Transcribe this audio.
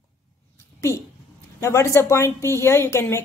P. Now what is the point P here? You can make